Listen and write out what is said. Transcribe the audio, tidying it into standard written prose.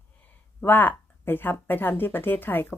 ว่าไปทำที่ประเทศไทยก็